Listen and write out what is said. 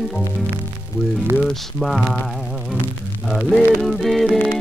With your smile a little bit.